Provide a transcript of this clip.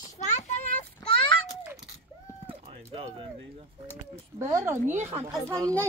برو، نیخوام اصلاً.